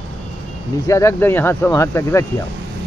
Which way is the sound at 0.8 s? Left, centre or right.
Centre.